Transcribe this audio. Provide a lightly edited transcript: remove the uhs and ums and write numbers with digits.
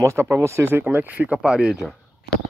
Mostrar pra vocês aí como é que fica a parede, ó.